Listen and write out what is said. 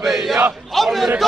عمر.